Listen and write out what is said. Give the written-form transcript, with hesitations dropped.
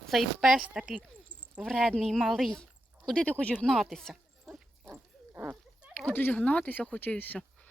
Цей пес такий вредний, малий. Куди ти хочеш гнатися? Кудись гнатися хоче і все.